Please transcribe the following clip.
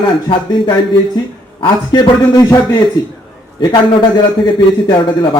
7 দিন টাইম দিয়েছি, আজকে পর্যন্ত হিসাব দিয়েছি, 51টা জেলা থেকে পেয়েছি, 13টা জেলা।